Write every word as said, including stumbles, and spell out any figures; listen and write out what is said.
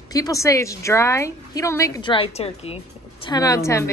People say it's dry. He don't make a dry turkey. ten out of ten.